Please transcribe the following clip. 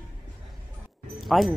I'm